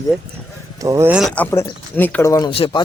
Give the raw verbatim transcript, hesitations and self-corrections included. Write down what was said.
તો હવે આપણે નીકળવાનું છે.